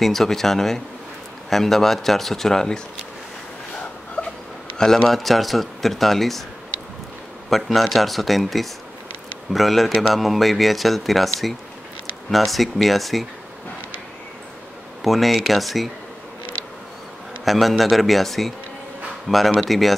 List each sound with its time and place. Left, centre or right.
0.0 s speech: centre
4.2 s a sound: left
4.7 s speech: centre
5.1 s speech: centre
7.4 s speech: centre
15.0 s speech: centre
17.5 s speech: centre